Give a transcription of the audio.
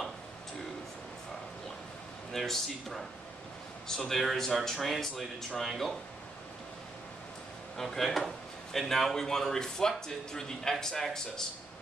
2, 4, 5, 1. And there's C prime. So there is our translated triangle. Okay, and now we want to reflect it through the x-axis.